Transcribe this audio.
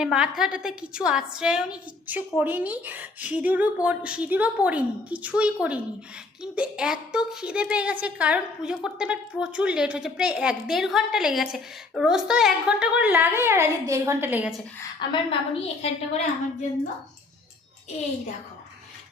মাথাটাতে কিছু আশ্রয়নি, কিচ্ছু করিনি, সিঁদুরও পরিনি, কিছুই করিনি, কিন্তু এত খিদে পেয়ে গেছে, কারণ পুজো করতে আমার প্রচুর লেট হচ্ছে, প্রায় 1-1.5 ঘন্টা লেগে গেছে। রোজ তো 1 ঘন্টা করে লাগে, আর আজ 1.5 ঘন্টা লেগেছে। আমার মামনি এখানটা করে আমার জন্য এই দেখো।